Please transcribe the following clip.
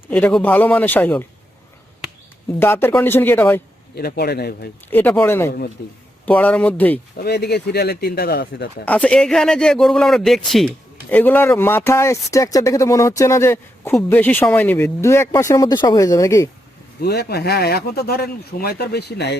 এটা খুব ভালো মানের শাহিওয়াল। দাঁতের কন্ডিশন কি এটা ভাই? এটা পড়ে নাই ভাই। এটা পড়ে নাই, মধ্যেই। পড়ার মধ্যেই। তবে এদিকে সিরিয়ালের তিনটা দাঁত আছে দাঁতা। আচ্ছা, এখানে যে গরুগুলো আমরা দেখছি এগুলার মাথায় স্ট্রাকচার দেখে তো মনে হচ্ছে না যে খুব বেশি সময় নেবে, 2-1 মাসের মধ্যে সব হয়ে যাবে নাকি? 2-1 মাস, হ্যাঁ, এখন তো ধরেন সময় তো আর বেশি নাই।